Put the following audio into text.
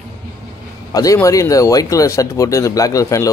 அதே மாதிரி இந்த white colour shirt போட்டு இந்த பிளாக் கலர் ஃபேனில்.